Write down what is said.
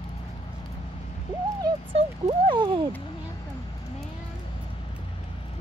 Ooh, that's so good. You handsome man.